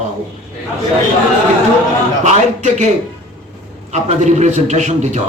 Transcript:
হোক, কিন্তু বাইরে থেকে আপনাদের রিপ্রেজেন্টেশন দিতে হবে।